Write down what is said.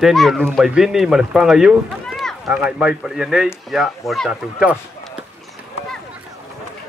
Kapiteni o Lulumaivini ma le Faga Youth, agai mai paleia nei, ia, mo le tatou toss.